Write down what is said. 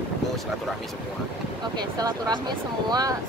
Itu silaturahmi semua. Oke, silaturahmi semua.